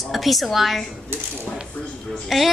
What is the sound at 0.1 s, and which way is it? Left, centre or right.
Speech, centre.